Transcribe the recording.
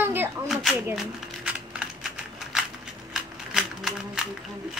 Don't get unlucky again.